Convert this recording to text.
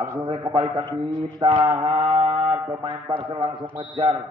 Langsung saya kembalikan, ditahan pemain Barca langsung mengejar.